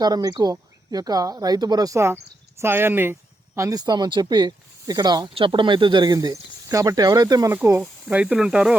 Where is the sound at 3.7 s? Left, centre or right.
Right.